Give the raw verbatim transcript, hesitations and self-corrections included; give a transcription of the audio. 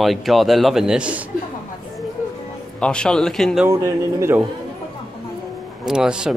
My God, they're loving this. Oh, Charlotte, looking, they're all doing in the middle. Oh, that's so